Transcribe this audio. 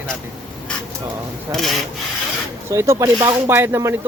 Natin. Oo, sana. So ito, panibagong bayad naman ito.